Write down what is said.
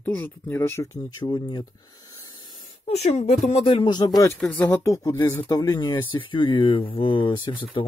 Тоже тут ни расшивки, ничего нет. В общем, эту модель можно брать как заготовку для изготовления Sea Fury в 72